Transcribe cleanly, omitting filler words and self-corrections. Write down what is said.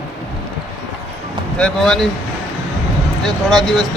જય ભવાની. જે થોડા દિવસ.